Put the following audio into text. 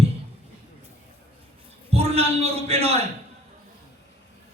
পূর্ণাঙ্গ রূপে নয়।